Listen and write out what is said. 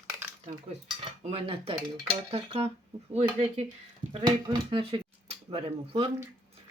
Так, ось у мене тарілка така у вигляді риби. Значить, беремо форму.